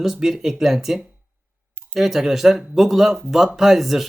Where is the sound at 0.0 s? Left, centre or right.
Centre.